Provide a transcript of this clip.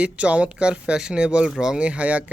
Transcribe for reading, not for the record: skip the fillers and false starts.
এই চমৎকার ফ্যাশনেবল রঙে হায়া।